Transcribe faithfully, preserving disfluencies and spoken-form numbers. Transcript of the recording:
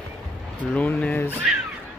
Lunes.